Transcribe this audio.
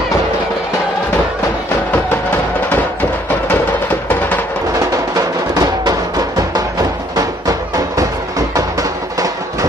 (no speech)